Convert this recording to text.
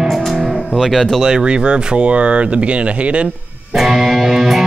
Like a delay reverb for the beginning of Hated.